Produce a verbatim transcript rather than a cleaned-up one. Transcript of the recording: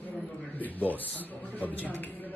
Big boss Abhijit की।